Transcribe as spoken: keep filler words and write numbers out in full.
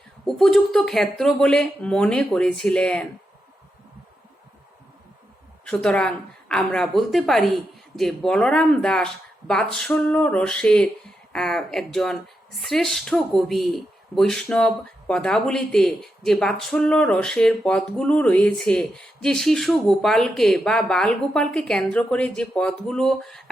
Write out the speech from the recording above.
উপযুক্ত ক্ষেত্র বলে মনে করেছিলেন। সুতরাং আমরা বলতে পারি যে বলরাম দাস বাৎসল্য রসের একজন শ্রেষ্ঠ কবি। বৈষ্ণব পদাবলীতে যে বাৎসল্য রসের পদগুলো রয়েছে, যে শিশু গোপালকে বা বাল গোপালকে কেন্দ্র করে যে পদগুলো।